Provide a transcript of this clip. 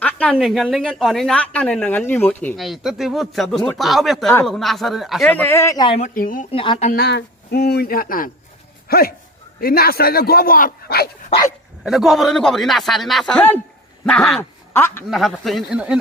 Atan dengan dengan oni na atan dengan ni mut ni. এই তো তুই বুঝছা দোস্ত, পাও ব্যথা হয়ে গেল কোনো আসার আশা। Ini ngai mut ni na atan na. Na atan. হেই, এই না আসার এটা গোবর। I I, এটা গোবর, এটা গোবর, এই না আসার, এই না আসার। না না।